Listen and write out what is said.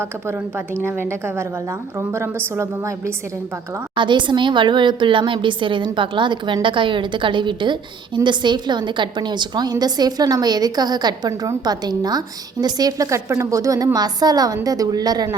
பார்க்க போகிறோம்னு பார்த்தீங்கன்னா வெண்டைக்காய் வறுவல் தான். ரொம்ப ரொம்ப சுலபமாக எப்படி செய்கிறதுன்னு பார்க்கலாம். அதே சமயம் வழுவழுப்பு இல்லாமல் எப்படி செய்கிறதுன்னு பார்க்கலாம். அதுக்கு வெண்டைக்காயை எடுத்து கழுவிட்டு இந்த சேஃபில் வந்து கட் பண்ணி வச்சுக்கிறோம். இந்த சேஃபில் நம்ம எதுக்காக கட் பண்ணுறோம்னு பார்த்தீங்கன்னா, இந்த சேஃபில் கட் பண்ணும்போது வந்து மசாலா வந்து அது உள்ளார.